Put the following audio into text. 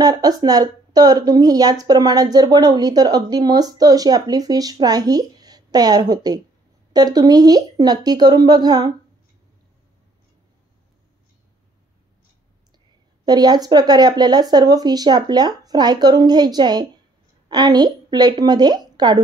असणार तर तुम्ही याच प्रमाणात जर बनवली तर अगदी मस्त अशी आपली फिश फ्राय ही तयार होते. तर तुम्ही ही नक्की करून बघा. तर याच प्रकारे आपल्याला सर्व फिश आपल्या फ्राय करून घ्यायच्या आहे आणि प्लेटमध्ये काढून.